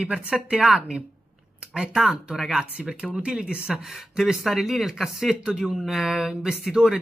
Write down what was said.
Per 7 anni. È tanto, ragazzi, perché un utilities deve stare lì nel cassetto di un investitore.